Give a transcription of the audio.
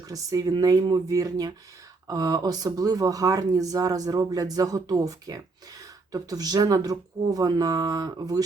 Красиві, неймовірні. Особливо гарні зараз роблять заготовки. Тобто вже надрукована.